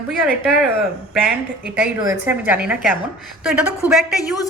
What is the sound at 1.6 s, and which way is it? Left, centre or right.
A woman's voice, centre.